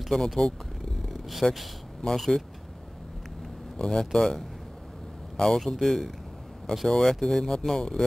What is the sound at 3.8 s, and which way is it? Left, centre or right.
Speech, left.